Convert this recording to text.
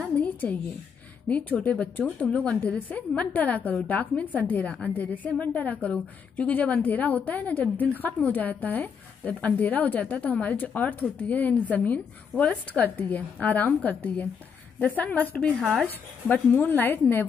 नहीं चाहिए। नहीं छोटे बच्चों, तुम लोग अंधेरे से मत डरा करो। डार्क मीन्स अंधेरा, अंधेरे से मत डरा करो, क्योंकि जब अंधेरा होता है ना, जब दिन खत्म हो जाता है, जब अंधेरा हो जाता है, तो हमारी जो अर्थ होती है यानी ज़मीन, वो रेस्ट करती है, आराम करती है। The sun must be harsh but moonlight never.